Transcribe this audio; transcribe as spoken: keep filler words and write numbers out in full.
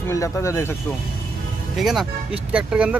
मिल जाता है, देख सकते हो, ठीक है ना। इस ट्रैक्टर के अंदर।